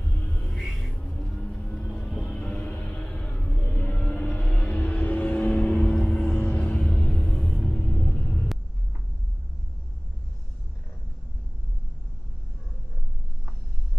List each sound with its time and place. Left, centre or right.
0.0 s music: left
0.6 s music: centre
2.8 s vehicle: centre